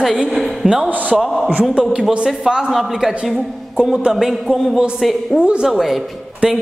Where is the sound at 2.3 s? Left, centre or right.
Centre.